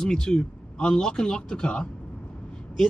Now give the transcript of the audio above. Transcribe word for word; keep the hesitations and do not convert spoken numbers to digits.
Me to unlock and lock the car. It